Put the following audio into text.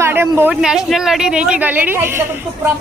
Madam ବହୁତ national ଲଢ଼ି ନେଇକି ଗଲେଣି।